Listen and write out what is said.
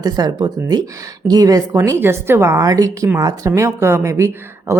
సరిపోతుంది. గీ వేసుకొని జస్ట్ వాడికి మాత్రమే ఒక మేబీ ఒక